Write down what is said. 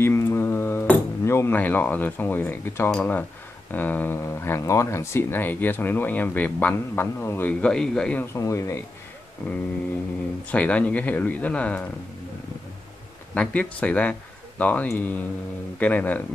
Nhôm này lọ rồi, xong rồi lại cứ cho nó là hàng ngon hàng xịn này kia, xong đến lúc anh em về bắn bắn xong rồi gãy gãy, xong rồi lại xảy ra những cái hệ lụy rất là đáng tiếc xảy ra. Đó thì cái này là.